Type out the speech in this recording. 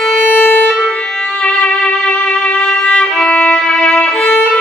(no speech)